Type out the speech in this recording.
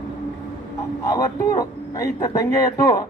ಅವತ್ತು ರೈತ ದಂಗೆ ಎದ್ದು.